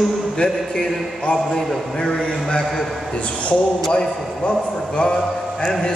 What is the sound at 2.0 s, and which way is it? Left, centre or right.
A man's voice, left.